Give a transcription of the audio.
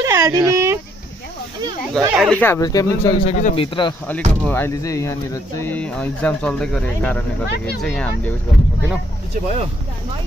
अहिले चाहिँ हाम्रो क्याम्पिङ सकिसकेको छ भित्र। अलिक अब अहिले चाहिँ यहाँनिर चाहिँ इक्जाम चल्दै गरेको कारणले गर्दाखेरि चाहिँ यहाँ हामीले उयो गर्न सकेनौँ। भयो।